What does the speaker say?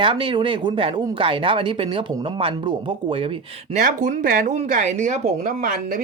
นะครับนี่ดูนี่ขุนแผนอุ้มไก่นะครับอันนี้เป็นเนื้อผงน้ำมันหลวงพ่อกลวยครับพี่นะครับขุนแผนอุ้มไก่เนื้อผงน้ำมันนะ